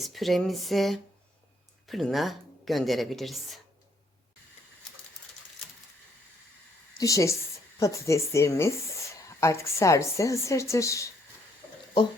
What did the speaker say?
Püremizi fırına gönderebiliriz. Düşes patateslerimiz artık servise hazırdır. Oh.